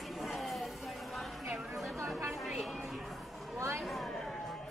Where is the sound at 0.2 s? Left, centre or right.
Centre.